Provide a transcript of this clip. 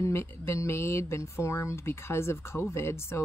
been made, been formed because of COVID. So